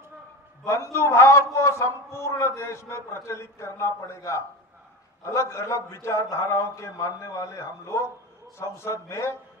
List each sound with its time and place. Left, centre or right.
0.7 s a man's voice: left